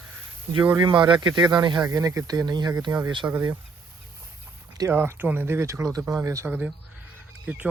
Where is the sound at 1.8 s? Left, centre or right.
Right.